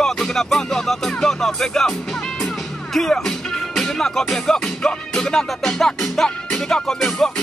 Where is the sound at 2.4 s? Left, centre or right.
Centre.